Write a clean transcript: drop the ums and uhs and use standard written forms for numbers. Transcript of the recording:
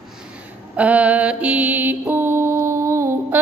अ ई उ।